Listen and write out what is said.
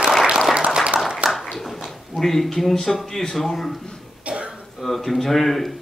우리 김석기 서울 경찰.